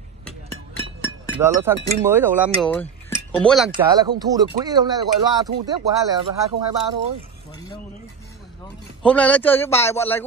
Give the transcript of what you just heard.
Giờ nó sang quý mới đầu năm rồi. Có mỗi lần trả là không thu được quỹ, hôm nay là gọi loa thu tiếp của 2023 thôi. Hôm nay nó chơi cái bài bọn này.